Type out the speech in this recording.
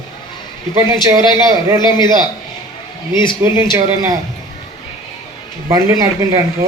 ఇప్పటి నుంచి ఎవరైనా రోడ్ల మీద మీ స్కూల్ నుంచి ఎవరైనా బండ్లు నడిపినారనుకో.